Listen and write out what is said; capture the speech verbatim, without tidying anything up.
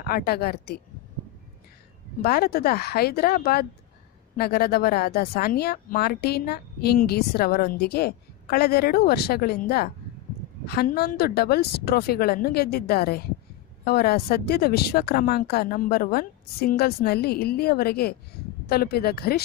ಆಟಗಾರ್ತಿ. ಭಾರತದ Hyderabad ನಗರದವರಾದ Sania Martina Hingis ರವರೊಂದಿಗೆ ಕಳೆದೆರಡು ವರ್ಷಗಳಿಂದ ಹನ್ನೊಂದು ಡಬಲ್ಸ್ ಟ್ರೋಫಿಗಳನ್ನು ಗೆದ್ದಿದ್ದಾರೆ. ಅವರ ಸದ್ಯದ ವಿಶ್ವ ಕ್ರಮಾಂಕ ನಂಬರ್ ಒನ್ ಸಿಂಗಲ್ಸ್ನಲ್ಲಿ ಇಲ್ಲಿಯವರೆಗೆ ತಲುಪಿದ ಗರಿಷ್ಠ.